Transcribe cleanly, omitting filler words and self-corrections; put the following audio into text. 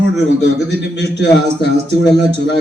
ನೋಡ್ರಿ, ಒಂದು ಅಗದಿ ನಿಮ್ಮ ಎಷ್ಟು ಆಸ್ತಿಗಳೆಲ್ಲ ಚಲೋ.